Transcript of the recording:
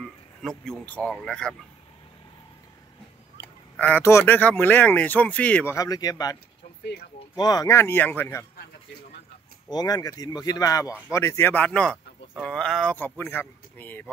นกยูงทองนะครับ โทษด้วยครับ มื้อแลงนี่ชมฟรีบ่ครับ หรือเก็บบัตร ชมฟรีครับผม บ่ งานอีหยังเพิ่นครับ งานกฐินของมันครับ โอ้ งานกฐินบ่ คิดว่าบ่ได้เสียบัตรเนาะ ครับ บ่เสีย อ๋อ เอา ขอบคุณครับ นี่